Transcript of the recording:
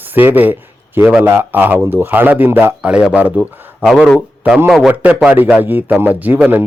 ಸೇವೆ ಕೇವಲ ಆ ಒಂದು ಹಣದಿಂದ ಅಳೆಯಬಾರದು. ಅವರು ತಮ್ಮ ಹೊಟ್ಟೆಪಾಡಿಗಾಗಿ ತಮ್ಮ ಜೀವನ.